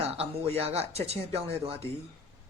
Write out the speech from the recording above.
အမူအရာကချက်ချင်းပြောင်းလဲသွားသည်။